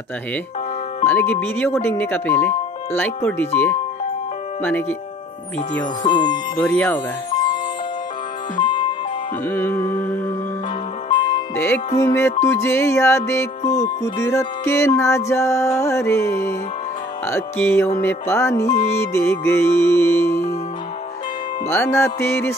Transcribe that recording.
आता है। माने कि वीडियो को देखने का पहले लाइक कर दीजिए, माने कि वीडियो बढ़िया होगा। देखूं मैं तुझे या देखूं कुदरत के नजारे, अखियों में पानी दे गई। माना तेरी।